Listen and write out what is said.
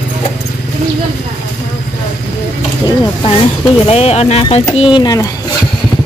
Chỉ được phải, chỉ ở đây ở nào có chi nè này.